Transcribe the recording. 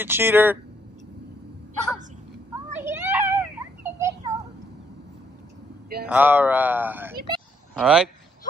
Cheater. Over here. All right. All right.